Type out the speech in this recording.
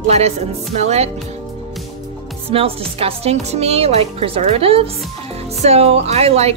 Lettuce and smell it. It smells disgusting to me, like preservatives. So I like